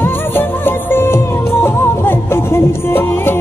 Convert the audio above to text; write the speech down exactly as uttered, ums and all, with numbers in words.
आसमां से मोहब्बत छलके।